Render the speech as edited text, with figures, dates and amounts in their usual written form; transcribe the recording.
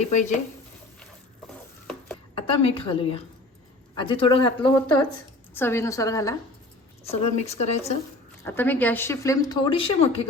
पाहिजे. आता मीठ घालूया. आधी थोडं घातलं होतंच, चवीनुसार घाला. सगळं मिक्स करायचं. आता मी गॅसची फ्लेम थोडीशी मोठी.